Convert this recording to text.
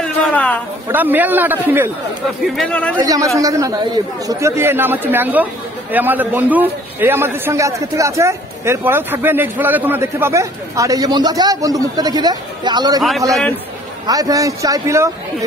ওটা মেল না, ওটা ফিমেল। ফিমেল। এই যে আমার সঙ্গে আছে, না না, এই সত্যি সত্যি এর নাম হচ্ছে ম্যাঙ্গো। এই আমাদের বন্ধু, এই আমাদের সঙ্গে আজকে থেকে আছে, এরপরেও থাকবে, নেক্সট ব্লগে তোমরা দেখতে পাবে। আর এই যে বন্ধু আছে, বন্ধু মুখটা দেখিয়ে দে, এই আলোর এখানে ভালো লাগবে। হাই ফ্রেন্ডস, চাই পিলো।